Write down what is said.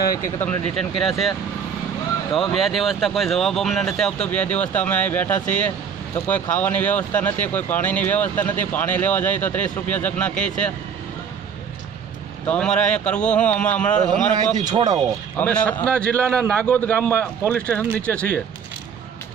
કે તમને ડિટેન કર્યા છે. તો 2 દિવસ કોઈ જવાબ અમને નથી આપતો. 2 દિવસ અમે અહીં બેઠા છીએ તો કોઈ ખાવાની વ્યવસ્થા નથી, કોઈ પાણીની વ્યવસ્થા નથી. પાણી લેવા જાય તો 30 રૂપિયા જગના કહે છે. તો અમારે અહીંયા કરવું હું અમારે છોડાવો. અમે સતના જિલ્લાના નાગોદ ગામમાં પોલીસ સ્ટેશન નીચે છીએ.